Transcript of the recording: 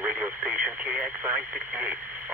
Radio station KXI 68.